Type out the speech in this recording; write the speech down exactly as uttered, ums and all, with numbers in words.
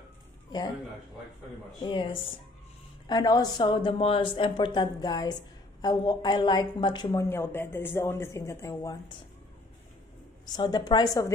Yeah. Very nice. I like it very much. Yes. And also the most important, guys, I, wa- I like matrimonial bed. That is the only thing that I want. So the price of